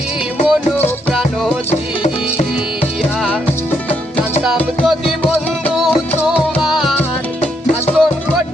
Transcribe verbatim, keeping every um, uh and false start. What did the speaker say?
মন প্রাণ দিয়া। জানতাম যদি বন্ধু তোমার এত।